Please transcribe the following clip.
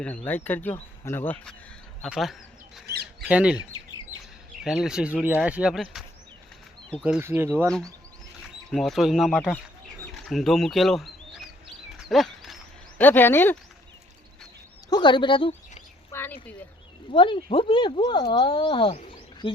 Like કરજો. અને હવે આપણા ફેનિલ સિંહ જોડી આવ્યા છીએ આપણે. શું કર્યું છે એ જોવાનું. મોચો એમના માટે ઊંધો મૂકેલો. અરે અરે ફેનિલ, શું કરી બેટા તું? પાણી પીવે. બોલી ભૂ પીએ ભૂ. આહા.